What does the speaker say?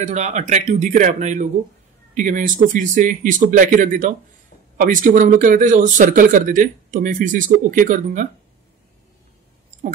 थोड़ा अट्रैक्टिव दिख रहा है अपना ये लोगो, ठीक है। मैं इसको फिर से इसको ब्लैक ही रख देता हूँ। अब इसके ऊपर हम लोग क्या करते हैं, सर्कल कर देते हैं, तो मैं फिर से इसको ओके कर दूंगा।